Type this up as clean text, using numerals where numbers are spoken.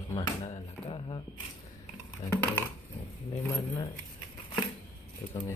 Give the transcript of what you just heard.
Más nada en la caja. Aquí no hay más nada. Estos son.